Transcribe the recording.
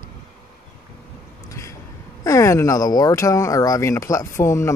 And another Waratah arriving at platform number